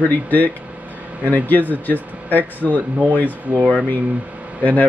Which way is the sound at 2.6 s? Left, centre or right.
Right.